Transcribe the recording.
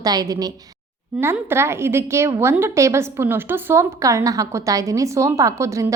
ಇದ್ದೀನಿ. ನಂತರ ಇದಕ್ಕೆ 1 ಟೇಬಲ್ ಸ್ಪೂನಷ್ಟು ಸೋಂಪು ಕಾಳನ್ನ ಹಾಕೋತಾ ಇದ್ದೀನಿ. ಸೋಂಪು ಹಾಕೋದ್ರಿಂದ.